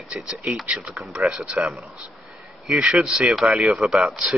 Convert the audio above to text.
It to each of the compressor terminals. You should see a value of about